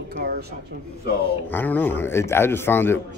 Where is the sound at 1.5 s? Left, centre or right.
Centre.